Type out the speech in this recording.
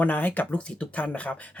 นาให้กับลูกศิษย์ทุกท่านนะครับ